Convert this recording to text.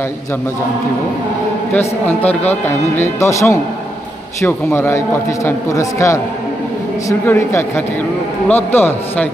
जन्म जयन्ती हो। त्यस अन्तर्गत हामीले 10औं शिवकुमार राई प्रतिष्ठान पुरस्कार सिलगढीका ख्याति उपलब्ध।